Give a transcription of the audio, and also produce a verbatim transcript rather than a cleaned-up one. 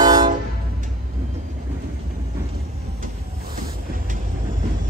(no speech)